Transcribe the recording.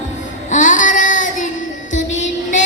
ఆరాధింతు నిన్నే.